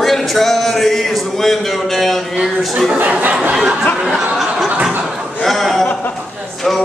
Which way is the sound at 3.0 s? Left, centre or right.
Right.